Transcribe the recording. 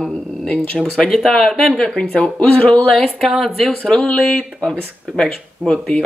Viņš nebūs veģetāri. Nē, nu, ka viņi sev uzrullēs kā zivs rullīt. Labi, es beigšu būt dīvaina.